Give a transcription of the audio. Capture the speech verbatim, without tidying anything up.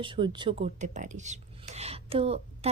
সহ্য করতে পারিস। তো।